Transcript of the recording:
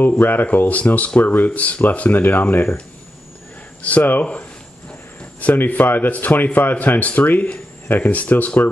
Radicals, no square roots left in the denominator. So 75, that's 25 times 3. I can still square